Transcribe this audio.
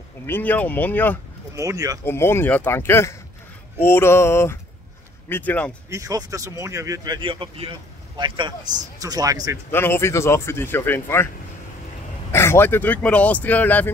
Omonia, Omonia. Omonia. Omonia, danke. Oder Midtjylland. Ich hoffe, dass Omonia wird, weil die am Papier leichter zu schlagen sind. Dann hoffe ich das auch für dich auf jeden Fall. Heute drückt man der Austria live im